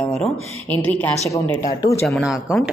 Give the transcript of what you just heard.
வரும். Entry cash account debtor to Jamuna account.